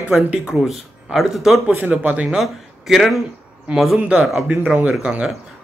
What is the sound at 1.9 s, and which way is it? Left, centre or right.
Speech, right.